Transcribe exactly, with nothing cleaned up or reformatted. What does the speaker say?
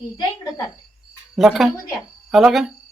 द्या इकडं ताट. लका. उद्या. आला का?